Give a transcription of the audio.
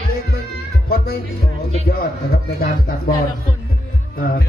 เล็กไหมพอไหมโอ้สุดยอดนะครับในการตัดบอล